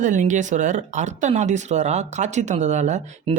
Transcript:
லிங்கேஸ்வரர் அர்த்தநாதீஸ்வரராக காட்சி தந்ததால் இந்த